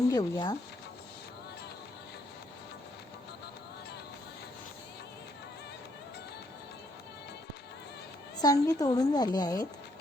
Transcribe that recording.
घेऊया. सांडगे तोडून झाले आहेत.